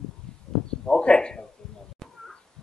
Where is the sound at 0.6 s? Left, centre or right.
Left.